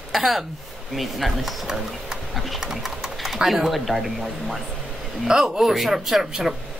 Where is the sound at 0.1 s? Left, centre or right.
Centre.